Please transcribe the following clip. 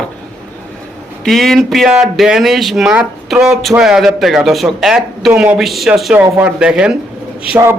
তিন pair Danish মাত্র 6000 টাকা। দর্শক, একদম অবিশ্বাস্য অফার। দেখেন সব।